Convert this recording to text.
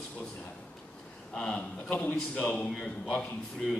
Supposed to happen. A couple weeks ago when we were walking through